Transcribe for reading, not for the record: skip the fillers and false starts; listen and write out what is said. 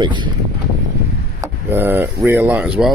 Rear light as well.